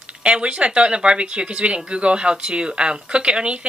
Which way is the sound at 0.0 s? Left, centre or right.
Right.